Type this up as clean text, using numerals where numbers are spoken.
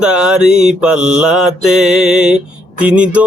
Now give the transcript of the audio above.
দাড়ি পাল্লাতে। তিনি তো।